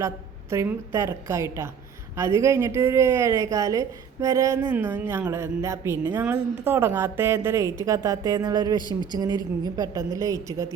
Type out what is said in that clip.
അത്രയും തിരക്കായിട്ടാണ്. അത് കഴിഞ്ഞിട്ട് ഒരു 7:15 വരെ നിന്നു ഞങ്ങൾ. എന്താ പിന്നെ ഞങ്ങൾ തുടങ്ങാത്ത, എന്താ ലൈറ്റ് കത്താത്ത എന്നുള്ളൊരു വിഷമിച്ചിങ്ങനെ ഇരിക്കുമ്പോൾ പെട്ടെന്ന് ലൈറ്റ് കത്തി.